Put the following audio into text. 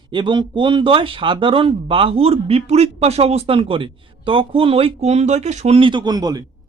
এবং কোণদ্বয় সাধারণ বাহুর বিপরীত পাশে অবস্থান করে, তখন ওই কোণদ্বয়কে সন্নিহিত কোণ বলে।